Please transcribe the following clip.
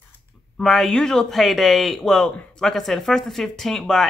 My usual payday, well, like I said, the 1st and 15th, but I